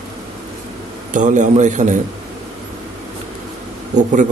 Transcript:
তাহলে আমরা এখানে উপরে।